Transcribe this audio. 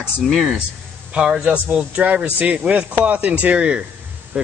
And mirrors. Power adjustable driver's seat with cloth interior.